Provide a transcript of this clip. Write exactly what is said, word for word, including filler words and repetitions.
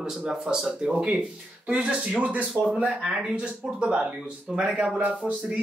से आप फंस सकते हो। ओके, तो you just use this formula and you just put the values. तो मैंने क्या बोला आपको, श्री।